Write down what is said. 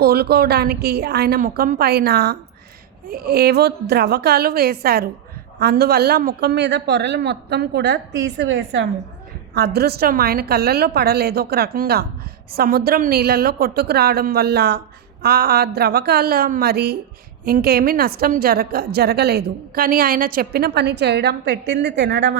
కోలుకోవడానికి ఆయన ముఖం పైన ఏవో ద్రవకాలు వేశారు. అందువల్ల ముఖం మీద పొరలు మొత్తం కూడా తీసివేశాము. అదృష్టం ఆయన కళ్ళల్లో పడలేదు. ఒక రకంగా సముద్రం నీళ్ళల్లో కొట్టుకురావడం వల్ల ఆ ద్రవకాల మరి ఇంకేమీ నష్టం జరగలేదు. కానీ ఆయన చెప్పిన పని చేయడం, పెట్టింది తినడం.